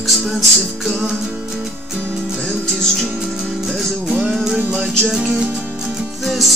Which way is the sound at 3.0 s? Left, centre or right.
Centre.